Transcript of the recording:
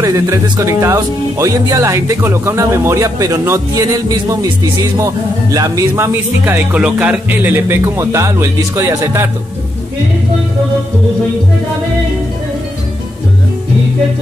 De tres desconectados. Hoy en día la gente coloca una memoria, pero no tiene el mismo misticismo, la misma mística de colocar el LP como tal o el disco de acetato.